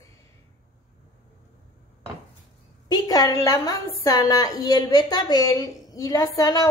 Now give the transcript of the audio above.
Picar la manzana y el betabel y la zanahoria.